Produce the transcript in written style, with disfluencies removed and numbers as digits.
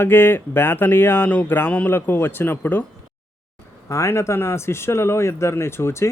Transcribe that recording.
బేతనియ అను గ్రామములకు వచ్చినప్పుడు ఆయన తన శిష్యులలో ఇద్దరిని చూచి.